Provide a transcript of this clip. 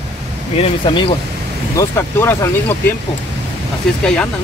Miren, mis amigos, dos capturas al mismo tiempo. Así es que ahí andan.